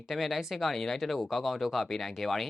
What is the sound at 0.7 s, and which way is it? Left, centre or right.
Speech, centre.